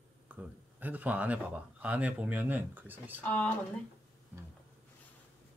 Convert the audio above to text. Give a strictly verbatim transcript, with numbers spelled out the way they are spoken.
그 헤드폰 안에 봐봐. 안에 보면은 그게 써 있어. 아, 맞네. 음.